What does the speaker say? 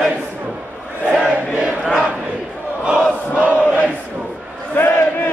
Chcemy prawdy o Smoleńsku! Chcemy.